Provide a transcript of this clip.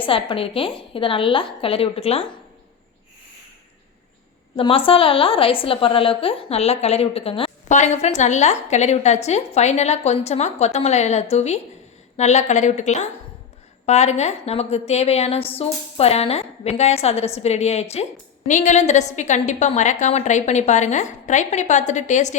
Add பண்ணியிருக்கேன். இதை நல்லா கிளறி விட்டுக்கலாம். இந்த மசாலாலாம் ரைஸில் படுற அளவுக்கு நல்லா கிளறி விட்டுக்கோங்க. பாருங்கள் ஃப்ரெண்ட்ஸ், நல்லா கிளறி விட்டாச்சு. ஃபைனலாக கொஞ்சமாக கொத்தமல்லி இலை தூவி நல்லா கிளறி விட்டுக்கலாம். பாருங்கள், நமக்கு தேவையான சூப்பரான வெங்காய சாத ரெசிபி ரெடி ஆயிடுச்சு. நீங்களும் இந்த ரெசிபி கண்டிப்பாக மறக்காமல் ட்ரை பண்ணி பாருங்கள். ட்ரை பண்ணி பார்த்துட்டு டேஸ்ட்.